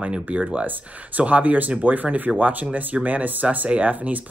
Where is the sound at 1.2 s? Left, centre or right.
Right.